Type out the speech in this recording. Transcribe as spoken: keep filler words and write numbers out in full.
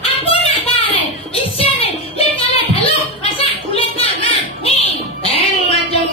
Apa nak tarik? Isene, yang ngalah taluh, masak kulit nah, nih. Teng macam.